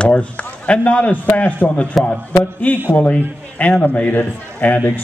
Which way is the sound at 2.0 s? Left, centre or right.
Centre.